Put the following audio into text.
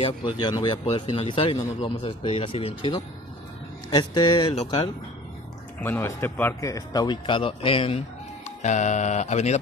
Pues ya no voy a poder finalizar y no nos vamos a despedir así bien chido. Este local, bueno, este parque está ubicado en Avenida.